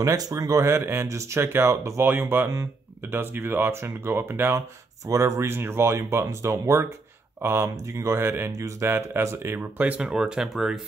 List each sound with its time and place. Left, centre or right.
0.0 s speech: right
4.6 s speech: right; by 10.8 s centre